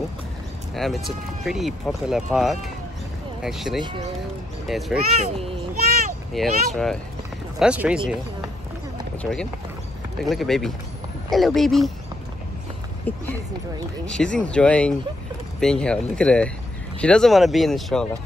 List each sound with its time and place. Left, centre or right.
0.7 s speech: centre
5.1 s a child's voice: centre
6.3 s speech: centre
9.2 s speech: centre
13.1 s speech: centre